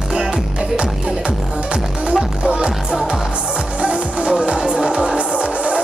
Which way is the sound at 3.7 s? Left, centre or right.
Right.